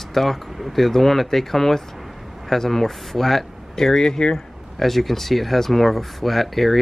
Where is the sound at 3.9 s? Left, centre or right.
Centre.